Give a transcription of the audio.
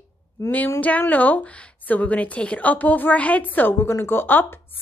Moon down low. So we're going to take it up over our head. So we're going to go up.